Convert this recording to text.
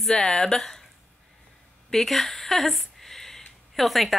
Zeb because he'll think that.